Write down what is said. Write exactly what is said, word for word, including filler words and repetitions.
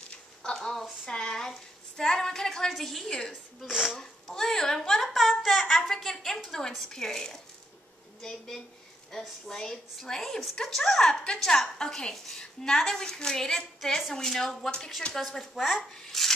Uh-oh, sad. Sad. And what kind of colors did he use? Blue. Blue. And what about the African influence period? They've been a slave. Slaves. Good job. Good job. Okay, now that we created this and we know what picture goes with what,